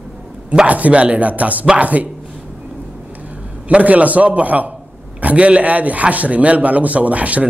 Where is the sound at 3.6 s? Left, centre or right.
Right.